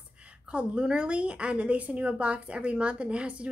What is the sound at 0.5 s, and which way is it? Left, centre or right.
A woman's voice, centre.